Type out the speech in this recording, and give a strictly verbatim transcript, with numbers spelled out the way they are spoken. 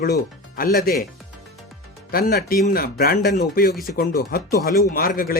ಅಲ್ಲದೆ ತನ್ನ ಟೀಮ್ನ ಬ್ರ್ಯಾಂಡನ್ನು ಉಪಯೋಗಿಸಿಕೊಂಡು ಹತ್ತು ಹಲವು ಮಾರ್ಗಗಳಲ್ಲಿ.